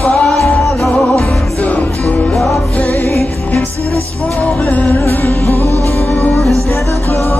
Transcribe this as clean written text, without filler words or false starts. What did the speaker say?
Follow the pull of fate into this moment. Moon is never close.